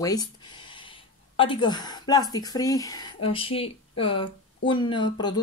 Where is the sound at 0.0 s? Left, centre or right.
Centre.